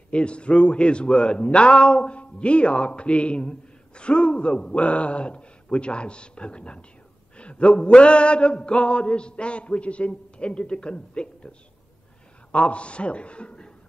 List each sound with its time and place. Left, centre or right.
0.1 s speech: left